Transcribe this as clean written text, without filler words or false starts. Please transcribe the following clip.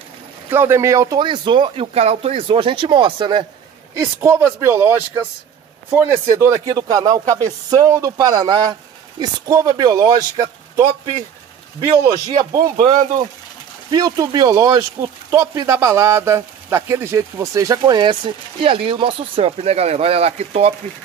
Claudemir autorizou e o cara autorizou, a gente mostra, né? Escovas biológicas, fornecedor aqui do canal Cabeção do Paraná. Escova biológica, top, biologia bombando, filtro biológico, top da balada, daquele jeito que vocês já conhecem. E ali o nosso SAMP, né, galera? Olha lá que top.